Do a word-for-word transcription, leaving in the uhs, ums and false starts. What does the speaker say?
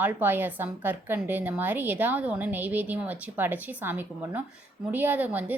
பாயாசம், கற்கண்டு இந்த மாதிரி ஏதாவது ஒன்று நெய்வேத்தியமாக வச்சு படைச்சி சாமி கும்பிடணும். முடியாதவங்க வந்து.